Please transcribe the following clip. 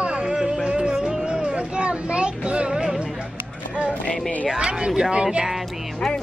Amen, y'all. Y'all dive in.